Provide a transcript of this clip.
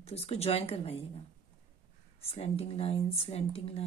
तो इसको ज्वाइन करवाइएगा, slanting line, slanting line.